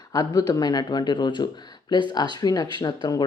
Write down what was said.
అద్భుతమైనటువంటి రోజు. ప్లస్ అశ్విని నక్షత్రం కూడా.